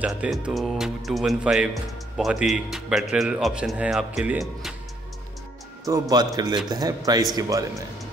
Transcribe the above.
चाहते तो 215 बहुत ही बेटर ऑप्शन है आपके लिए। तो बात कर लेते हैं प्राइस के बारे में।